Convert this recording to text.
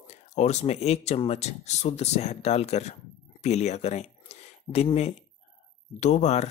और उसमें 1 चम्मच शुद्ध शहद डालकर पी लिया करें। दिन में 2 बार।